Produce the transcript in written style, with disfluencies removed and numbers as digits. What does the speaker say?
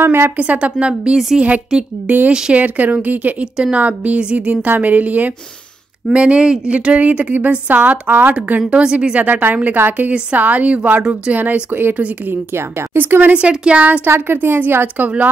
मैं आपके साथ अपना busy hectic day share करूंगी कि इतना बिजी दिन था मेरे लिए। मैंने लिटरली तकरीबन 7-8 घंटों से भी ज़्यादा टाइम लगा के ये सारी वार्डरोब जो है ना इसको A to Z clean किया, इसको मैंने सेट किया। स्टार्ट करते हैं जी आज का व्लॉग।